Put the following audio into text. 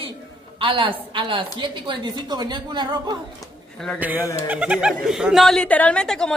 A las 7:45 venía con una ropa. Es lo que yo le decía. No, literalmente como